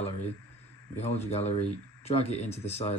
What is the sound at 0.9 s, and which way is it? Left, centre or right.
Speech, centre.